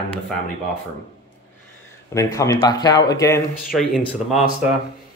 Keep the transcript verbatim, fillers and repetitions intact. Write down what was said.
And the family bathroom. And then coming back out again, straight into the master.